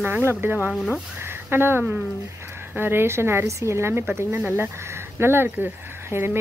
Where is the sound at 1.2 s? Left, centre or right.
Right.